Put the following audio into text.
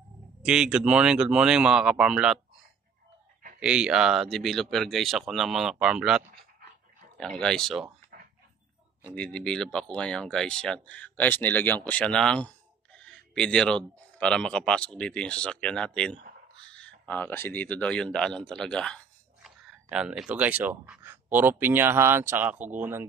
Okay, good morning mga ka-farm lot. Okay, developer guys ako ng mga farm lot. Yan guys, oh. Nagdi-develop ako ngayon guys. Yan. Guys, nilagyan ko siya ng PD road para makapasok dito yung sasakyan natin. Kasi dito daw yung daanan talaga. Yan, ito guys, oh. Puro pinyahan saka kugunan.